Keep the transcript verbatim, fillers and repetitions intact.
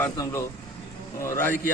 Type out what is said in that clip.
ప్రాంతంలో రాజకీయ.